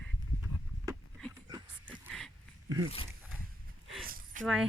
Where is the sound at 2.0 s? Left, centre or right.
Centre.